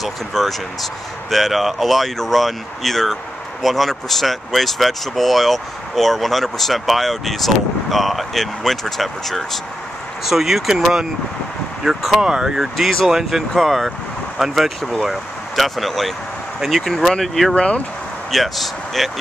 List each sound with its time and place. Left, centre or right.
0.0 s speech: centre
17.6 s speech: left
18.3 s speech: centre